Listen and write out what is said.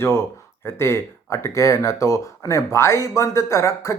જો هتي અટકે નતો. અને ભાઈબંધ ત રખ.